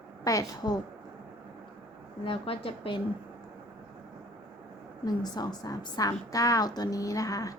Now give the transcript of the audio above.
86 แล้วก็จะเป็น 1 2 3 3 9 ตัวนี้นะคะ